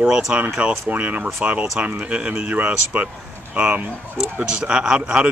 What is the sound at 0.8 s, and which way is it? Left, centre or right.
Speech, right.